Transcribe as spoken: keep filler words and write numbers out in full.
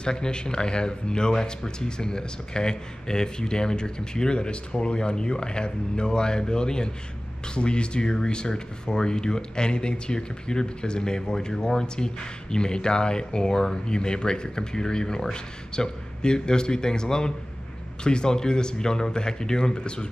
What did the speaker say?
Technician. I have no expertise in this, okay? If you damage your computer, that is totally on you. I have no liability, and please do your research before you do anything to your computer, because it may void your warranty, you may die, or you may break your computer, even worse. So the, those three things alone, please don't do this if you don't know what the heck you're doing, but this was